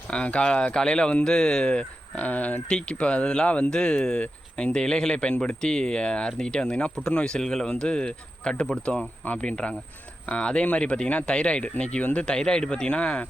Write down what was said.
காலையில் வந்து டீக்கு பதிலாக வந்து இந்த இலைகளை பயன்படுத்தி அருந்திக்கிட்டே வந்தீங்கன்னா புற்றுநோய் செல்களை வந்து கட்டுப்படுத்தும் அப்படின்றாங்க. அதே மாதிரி பார்த்திங்கன்னா தைராய்டு, இன்றைக்கி வந்து தைராய்டு பார்த்திங்கன்னா.